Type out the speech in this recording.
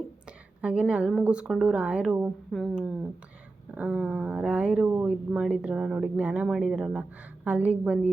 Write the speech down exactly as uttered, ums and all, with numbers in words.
ಹಾಗೆಯೇ ಅಲ್ಲಿ ಮುಗಿಸ್ಕೊಂಡು ರಾಯರು ರಾಯರು ಇದು ಮಾಡಿದ್ರಲ್ಲ ನೋಡಿ, ಜ್ಞಾನ ಮಾಡಿದ್ರಲ್ಲ, ಅಲ್ಲಿಗೆ ಬಂದಿದ್ವಿ.